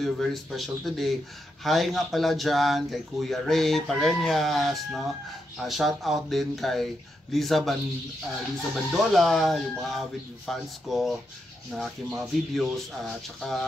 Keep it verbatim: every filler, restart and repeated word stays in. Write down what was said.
You're very special today. Hi nga pala dyan kay Kuya Ray Pareñas, no? Uh, shout out din kay Liza Ban uh, Liza Bandola, yung mga avid fans ko na aking mga videos, at uh, tsaka.